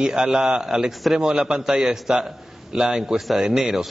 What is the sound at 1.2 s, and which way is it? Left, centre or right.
A man's voice, centre.